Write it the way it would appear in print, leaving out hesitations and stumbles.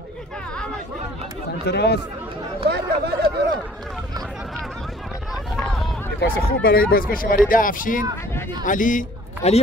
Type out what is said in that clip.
سمت راست، یه پاس خوب برای بازیکن شماره 10 افشین. علی.